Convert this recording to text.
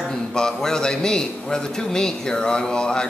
But where they meet, where the two meet here, I will actually